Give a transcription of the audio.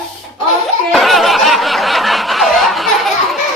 Oke.